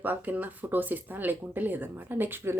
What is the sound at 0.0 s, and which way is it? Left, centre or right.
A woman's voice, right.